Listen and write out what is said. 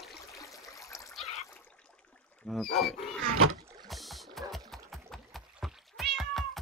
Okay.